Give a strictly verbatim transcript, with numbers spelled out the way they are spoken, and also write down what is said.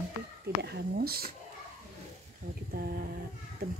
Tidak hangus kalau kita.